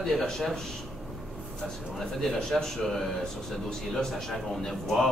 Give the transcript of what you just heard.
Des recherches, parce qu'on a fait des recherches sur ce dossier-là, sachant qu'on venait voir.